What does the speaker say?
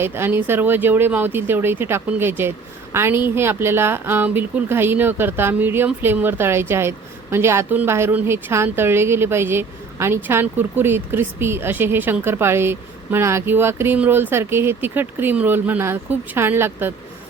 आणि सर्व जेवढे मावतील तेवढे इथे टाकून घ्यायचे आहेत. आणि हे आपल्याला बिलकुल घाई न करता मीडियम फ्लेमवर तळायचे आहेत, म्हणजे आतून बाहेरून हे छान तळले गेले पाहिजे आणि छान कुरकुरीत क्रिस्पी असे हे शंकरपाळे म्हणा किंवा क्रीम रोलसारखे हे तिखट क्रीम रोल म्हणा, खूप छान लागतात.